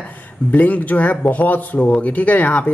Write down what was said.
Blink जो है बहुत स्लो होगी, ठीक है। यहाँ पे।